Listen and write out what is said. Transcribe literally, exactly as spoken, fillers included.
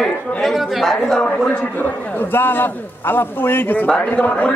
ভাই কিন্তু আমার পরিচিত। যা আলাপ আলাপ তো হয়ে গেছে। ভাই কিন্তু আমার।